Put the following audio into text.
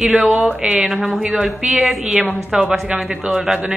Y luego nos hemos ido al pier y hemos estado básicamente todo el rato en